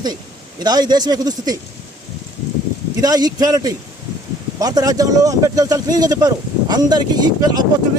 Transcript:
ఇదా ఈ దేశం యొక్క దుస్థితి? ఇదా ఈక్వాలిటీ? భారత రాజ్యాంగంలో అంబేద్కర్ చాలా క్లియర్గా చెప్పారు, అందరికీ ఈక్వల్ ఆపర్చునిటీ.